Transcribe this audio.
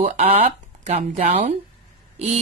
Up, come down. E.